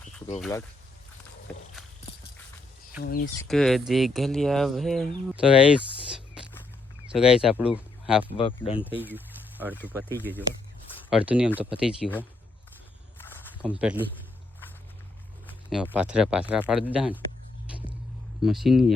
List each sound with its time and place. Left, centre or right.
0.3 s speech: centre
1.5 s walk: centre
3.0 s speech: left
3.3 s speech: centre
7.1 s speech: centre
8.4 s speech: centre
9.0 s speech: centre
13.1 s snake: centre
15.4 s speech: centre
18.4 s speech: centre